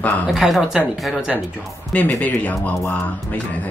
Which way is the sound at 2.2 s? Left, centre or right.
Left.